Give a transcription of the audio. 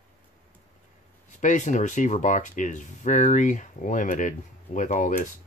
Space in the receiver box is very limited with all this